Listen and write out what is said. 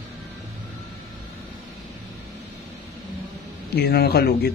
Yun ang kalugit.